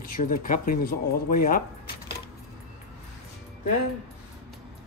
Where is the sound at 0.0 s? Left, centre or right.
Left.